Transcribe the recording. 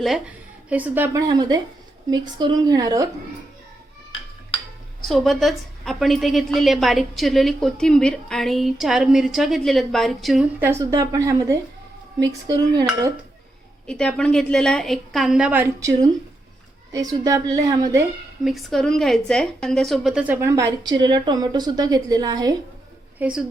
हे सुद्धा आपण ह्यामध्ये मिक्स करून घेणार आहोत. सोबतच आपण इथे घेतलेले बारीक चिरलेली कोथिंबीर आणि 4 मिरच्या घेतलेल्या आहेत बारीक चिरून, त्यासुद्धा आपण ह्यामध्ये मिक्स करून घेणार आहोत. इथे आपण घेतलेला आहे एक कांदा बारीक चिरून, ते सुद्धा आपल्याला ह्यामध्ये मिक्स करून घ्यायचं आहे. कांद्यासोबतच आपण बारीक चिरलेला टोमॅटोसुद्धा घेतलेला आहे, हे सुद्धा.